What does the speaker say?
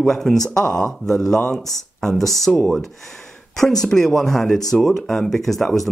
Weapons are the lance and the sword. Principally a one-handed sword, because that was the